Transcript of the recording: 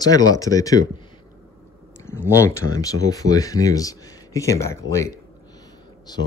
A lot today too. A long time, so hopefully, and he came back late. So.